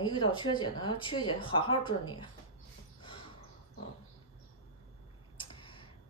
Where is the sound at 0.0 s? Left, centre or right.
Centre.